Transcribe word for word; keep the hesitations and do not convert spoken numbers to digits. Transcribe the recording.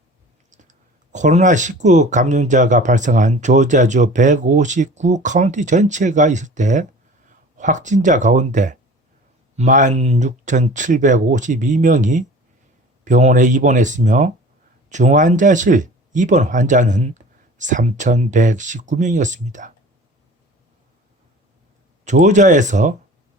코로나십구 감염자가 발생한 조지아주 백오십구 카운티 전체가 있을 때 확진자 가운데 만 육천칠백오십이 명이 병원에 입원했으며 중환자실 입원 환자는 삼천백십구 명이었습니다. 조지아에서.